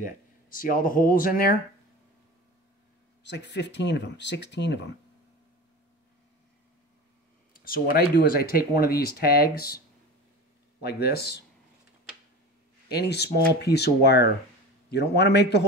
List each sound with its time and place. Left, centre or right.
0.0 s speech: left
3.3 s speech: left
7.6 s speech: left
10.8 s speech: left
12.8 s speech: left